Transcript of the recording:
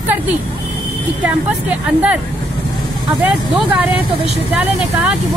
कर दी कि कैंपस के अंदर अवैध लोग आ रहे हैं, तो विश्वविद्यालय ने कहा कि वो।